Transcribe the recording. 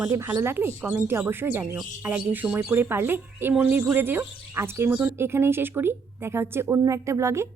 তোমাদের ভালো লাগলে কমেন্টে অবশ্যই জানিও, আর একদিন সময় করে পারলে এই মন্দির ঘুরে যেও। আজকের মতন এখানেই শেষ করি, দেখা হচ্ছে অন্য একটা ব্লগে।